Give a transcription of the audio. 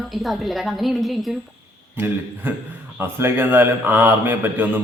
എനിക്ക് താല്പര്യമില്ല. കാരണം അങ്ങനെയാണെങ്കിൽ എനിക്കൊരു ഇല്ലേ, അസ്ലയ്ക്ക് എന്തായാലും ആ ആർമിയെ പറ്റി ഒന്നും.